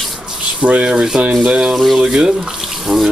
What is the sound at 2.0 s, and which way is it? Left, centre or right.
Speech, right.